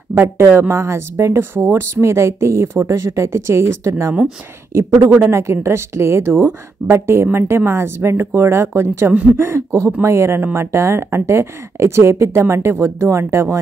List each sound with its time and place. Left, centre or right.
0.1 s speech: right
5.2 s speech: right